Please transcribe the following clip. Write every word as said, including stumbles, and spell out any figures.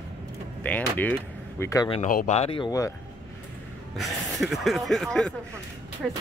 Damn, dude. We covering the whole body or what? Also for Chris.